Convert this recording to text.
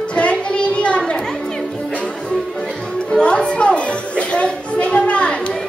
Turn the lady under. Waltz home. Swing around.